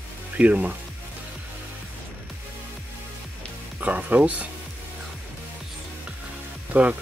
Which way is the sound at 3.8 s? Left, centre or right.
Right.